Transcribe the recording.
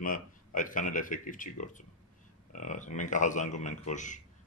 այդքան էլ էֆեկտիվ չի գործում։ Այսինքն մենք ահազանգում ենք, որ